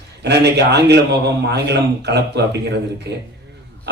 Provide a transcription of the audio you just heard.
ஏன்னா இன்றைக்கி ஆங்கில முகம், ஆங்கிலம் கலப்பு அப்படிங்கிறது இருக்குது.